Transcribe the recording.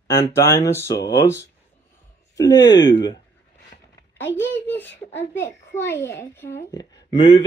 And dinosaurs flew. I get this a bit quiet, okay? Yeah. Moving.